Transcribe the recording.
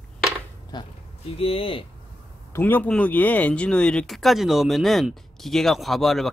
자, 이게 동력 분무기에 엔진오일을 끝까지 넣으면은 기계가 과부하를.